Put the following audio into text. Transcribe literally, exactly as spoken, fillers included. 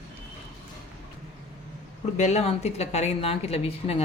ఇప్పుడు బెల్లం అంతా ఇట్లా కరిగిన దాకా ఇట్లా పిసికినాం.